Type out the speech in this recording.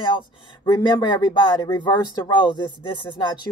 Remember, everybody, reverse the roles. This is not you.